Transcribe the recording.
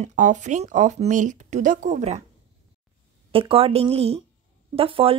Offering of milk to the cobra. Accordingly, the following